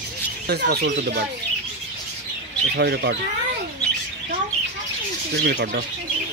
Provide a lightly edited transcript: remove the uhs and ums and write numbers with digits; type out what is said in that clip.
As possible to the birds. That's how you record. Let me record now.